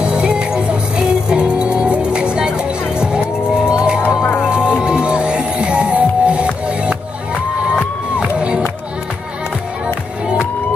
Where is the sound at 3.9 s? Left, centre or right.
Left.